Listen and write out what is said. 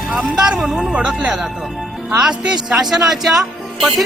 आमदार म्हणून ओळखल्या जातं. आज ते शासनाच्या.